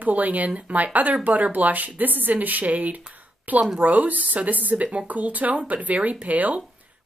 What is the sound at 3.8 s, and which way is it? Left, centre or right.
A woman's voice, right.